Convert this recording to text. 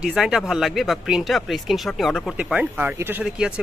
ডিজাইনটা ভালো লাগবে বা প্রিন্টটা, আপনি স্ক্রিনশট নিয়ে অর্ডার করতে পারেন। আর এটার সাথে কি আছে?